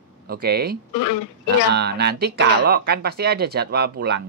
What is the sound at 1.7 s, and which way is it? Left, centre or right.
Speech, right.